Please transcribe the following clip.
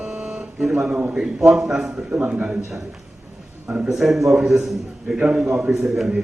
ఇది మనం ఒక ఇంపార్టెంట్ ఆస్పెక్ట్ మనం గమనించాలి. మన ప్రిసైడింగ్ ఆఫీసర్స్ని రిటర్నింగ్ ఆఫీసర్గా.